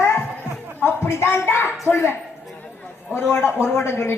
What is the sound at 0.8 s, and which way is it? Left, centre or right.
Speech, left.